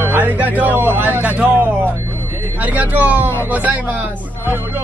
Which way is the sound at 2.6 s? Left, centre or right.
Right.